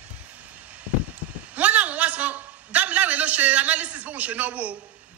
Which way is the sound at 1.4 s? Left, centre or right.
Right.